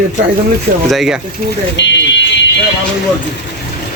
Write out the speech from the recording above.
জায়গা।